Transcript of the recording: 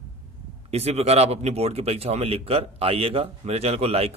इसी प्रकार आप अपनी बोर्ड की परीक्षाओं में लिखकर आइएगा। मेरे चैनल को लाइक।